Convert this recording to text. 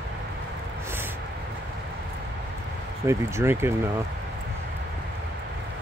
Maybe drinking.